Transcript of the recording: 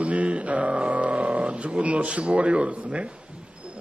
に自分の絞りをですね。